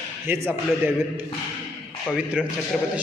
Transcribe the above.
हेच आपलं दैवत पवित्र छत्रपती.